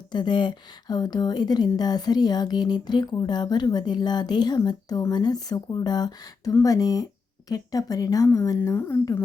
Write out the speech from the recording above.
ಹೌದು, ಇದರಿಂದ ಸರಿಯಾಗಿ ನಿದ್ರೆ ಕೂಡ ಬರುವುದಿಲ್ಲ. ದೇಹ ಮತ್ತು ಮನಸ್ಸು ಕೂಡ ತುಂಬಾ ಕೆಟ್ಟ ಪರಿಣಾಮವನ್ನು ಉಂಟು.